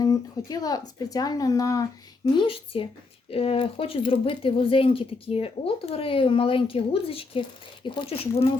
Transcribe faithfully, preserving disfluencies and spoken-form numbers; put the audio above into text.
Хотіла спеціально на ніжці, е, хочу зробити вузенькі такі отвори, маленькі гудзички, і хочу, щоб воно.